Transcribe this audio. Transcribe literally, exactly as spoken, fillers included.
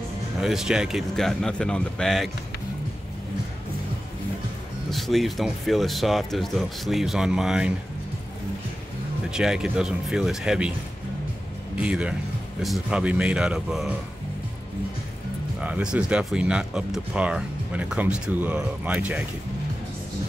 Now this jacket's got nothing on the back. The sleeves don't feel as soft as the sleeves on mine. The jacket doesn't feel as heavy either. This is probably made out of, uh, uh, this is definitely not up to par when it comes to, uh, my jacket.